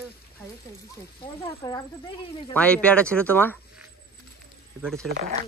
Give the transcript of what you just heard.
মা এই পেয়ারা ছেড়ে তো, মা এই পেয়ারা ছেড়ে তো।